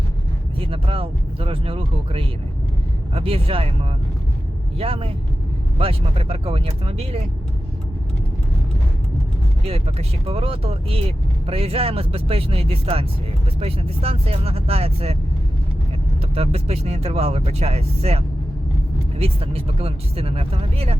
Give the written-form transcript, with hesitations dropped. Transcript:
Згідно правил дорожнього руху України. Об'їжджаємо ями, бачимо припарковані автомобілі, білий показчик повороту і проїжджаємо з безпечної дистанції. Безпечна дистанція, я вам нагадаю, це, тобто безпечний інтервал, вибачаюсь, це відстань між боковими частинами автомобіля.